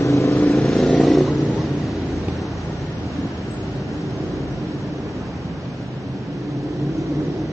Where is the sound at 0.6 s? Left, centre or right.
Centre.